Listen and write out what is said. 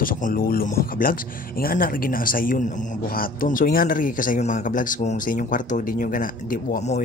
Sa akong lolo, mga kablags. Ingana ra gina sayon ang mga buhaton. So ingana ra gyud kasayon, mga kablags, kung sa inyong kwarto di nyo gana di wa mo.